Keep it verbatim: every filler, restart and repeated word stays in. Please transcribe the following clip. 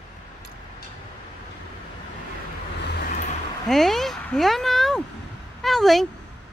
Hé? Ja nou? Elling.